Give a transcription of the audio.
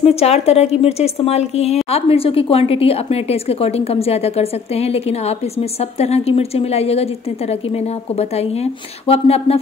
इसमें 4 तरह की मिर्चें इस्तेमाल की हैं। आप मिर्चों की क्वांटिटी अपने टेस्ट के अकॉर्डिंग कम ज़्यादा कर सकते हैं, लेकिन आप इसमें सब तरह की मिर्चें मिलाइएगा जितने तरह की मैंने आपको बताई हैं। वो अपना अपना।